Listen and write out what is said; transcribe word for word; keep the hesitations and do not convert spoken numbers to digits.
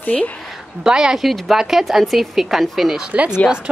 See, buy a huge bucket and see if he can finish. Let's Yeah. go.